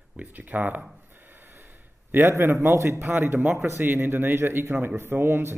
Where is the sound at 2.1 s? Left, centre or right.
Right.